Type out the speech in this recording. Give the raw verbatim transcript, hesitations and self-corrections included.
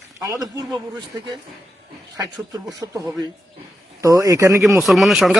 আমাদের পূর্বপুরুষ থেকে ষাট সত্তর বছর তো হবেই। তো এখানে কি মুসলমানের সংখ্যা?